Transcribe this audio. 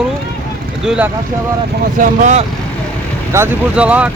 2,80,000। এখন আছে আমরা গাজীপুর জেলা।